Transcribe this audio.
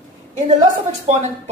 In the laws of exponent